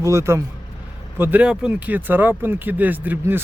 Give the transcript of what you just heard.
Були там подряпинки, царапинки десь, дрібні.